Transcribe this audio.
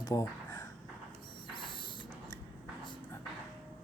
Po.